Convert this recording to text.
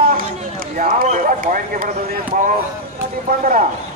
यहाँ पे पॉइंट के प्रदर्शन 15।